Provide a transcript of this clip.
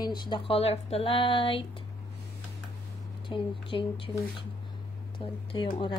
Change the color of the light. Change, change, change. So, ito yung oras.